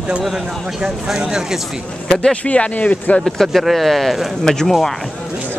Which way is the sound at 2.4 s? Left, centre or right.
Left.